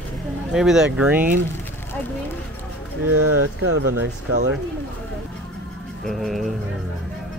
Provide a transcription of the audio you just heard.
Maybe that green. Ah, green? Yeah, it's kind of a nice color.